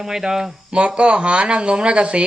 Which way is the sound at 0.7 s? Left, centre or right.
Right.